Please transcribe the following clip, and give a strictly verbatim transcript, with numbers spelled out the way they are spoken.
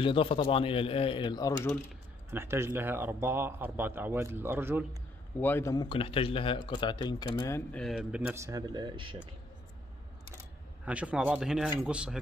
بالإضافة طبعا إلى إلى الأرجل هنحتاج لها أربعة أربعة أعواد للأرجل، وأيضا ممكن نحتاج لها قطعتين كمان بنفس هذا الشكل. هنشوف مع بعض هنا نقص.